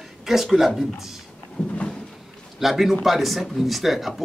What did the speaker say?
Qu'est-ce que la Bible dit? La Bible nous parle de 5 ministères.